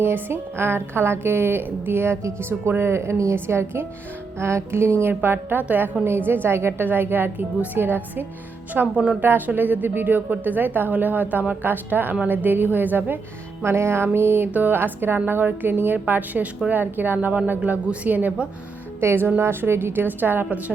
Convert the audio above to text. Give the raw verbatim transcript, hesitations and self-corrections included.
নিয়েছি আর খালাকে দিয়ে আর কি কিছু করে নিয়েছি আর কি ক্লিনিংয়ের পার্টটা। তো এখন এই যে জায়গাটা জায়গা আর কি গুছিয়ে রাখছি সম্পূর্ণটা। আসলে যদি ভিডিও করতে যাই তাহলে হয়তো আমার কাজটা মানে দেরি হয়ে যাবে। মানে আমি তো আজকে রান্নাঘরের ক্লিনিংয়ের পার্ট শেষ করে আর কি রান্নাবান্নাগুলো গুছিয়ে নেব। তো এই জন্য আসলে ডিটেলসটা আর আপনাদের সঙ্গে।